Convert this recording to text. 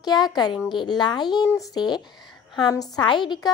क्या करेंगे, लाइन से हम साइड का।